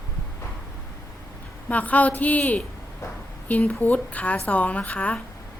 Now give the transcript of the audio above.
มาเข้าที่ Input ขา 2 นะคะ